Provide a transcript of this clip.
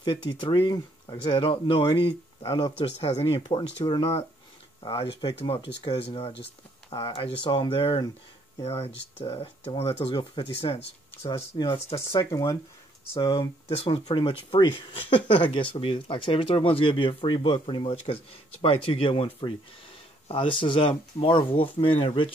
53. Like I said, I don't know if this has any importance to it or not. I just picked them up just because, you know, I just saw them there, and you know, I just didn't want to let those go for 50 cents. So that's, you know, that's the second one. So this one's pretty much free. I guess will be, like I said, every third one's gonna be a free book pretty much, because it's buy two get one free. This is Marv Wolfman and Rich